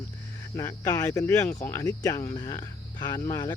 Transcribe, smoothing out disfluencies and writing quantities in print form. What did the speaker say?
นะกายเป็นเรื่องของอนิจจังนะฮะผ่านมาแล้ว